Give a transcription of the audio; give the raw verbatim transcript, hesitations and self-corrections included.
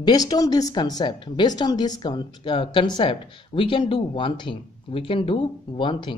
Based on this concept, based on this con uh, concept, we can do one thing. We can do one thing.